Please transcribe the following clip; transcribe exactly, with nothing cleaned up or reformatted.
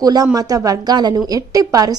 కుల మత వర్గాలను ఎట్టి పరిస్థితుల్లో.